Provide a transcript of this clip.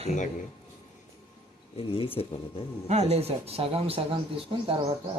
ఇందాక నీళ్ళు సరిపోలేదా? లేదు సార్, సగం సగం తీసుకుని తర్వాత.